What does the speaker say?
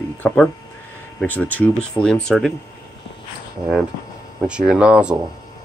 The coupler. Make sure the tube is fully inserted, and make sure your nozzle